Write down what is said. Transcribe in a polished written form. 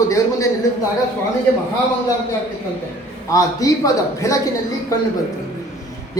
ದೇವ್ರ ಮುಂದೆ ನಿಲ್ಲಿಸಿದಾಗ ಸ್ವಾಮಿಗೆ ಮಹಾಮಂಗಳಾರತಿ ಆಗ್ತಿತ್ತಂತೆ. ಆ ದೀಪದ ಬೆಳಕಿನಲ್ಲಿ ಕಣ್ಣು ಬರ್ತಂತೆ.